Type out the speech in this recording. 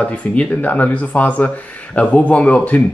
Definiert in der Analysephase. Wo wollen wir überhaupt hin?